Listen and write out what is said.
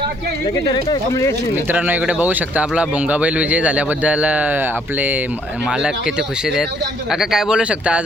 मित्रांनो, इकडे बघू शकता आपला भोंगा बैल विजय झाल्याबद्दल आपले मालक किती खुशी आहेत. काका, काय बोलू शकता आज?